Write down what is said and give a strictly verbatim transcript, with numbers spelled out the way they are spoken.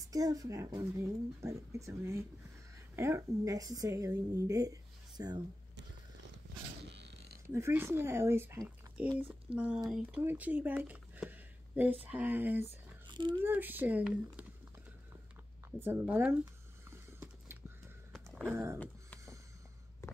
Still forgot one thing, but it's okay. I don't necessarily need it, so um, the first thing I always pack is my toiletry bag. This has lotion. It's on the bottom. Um,